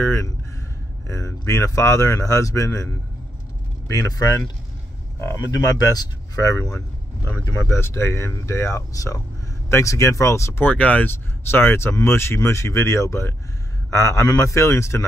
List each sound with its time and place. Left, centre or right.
0.0 s speech: left
5.9 s speech: left
10.6 s speech: left